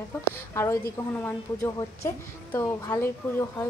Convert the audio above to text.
দেখো, আর ওইদিকে হনুমান পুজো হচ্ছে, তো ভালোই পুজো হয়।